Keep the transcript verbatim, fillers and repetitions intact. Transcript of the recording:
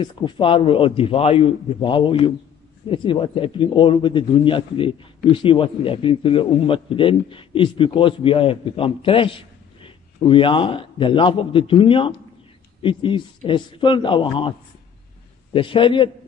Kuffar will devour you, devour you. This is what's happening all over the dunya today. You see what is happening to the ummah today. It's because we have become trash. We are, the love of the dunya, it is, has filled our hearts. The Shariat.